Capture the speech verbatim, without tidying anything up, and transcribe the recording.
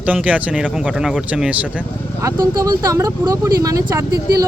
আতঙ্কে আছেন, এরকম ঘটনা ঘটছে মেয়ের সাথে? আতঙ্ক বলতে আমরা পুরোপুরি মানে চারদিক দিয়ে।